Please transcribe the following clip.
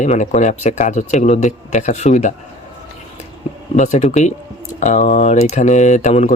মানে কোন অ্যাপসে কাজ হচ্ছে, এগুলো দেখার সুবিধা, বাস এটুকুই। আর এখানে তেমন কোনো।